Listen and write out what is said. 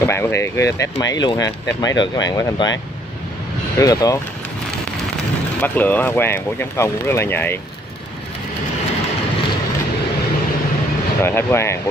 Các bạn có thể cứ test máy luôn ha, test máy được các bạn mới thanh toán, rất là tốt. Bắt lửa qua hàng 4.0 cũng rất là nhạy. Rồi hết qua hàng.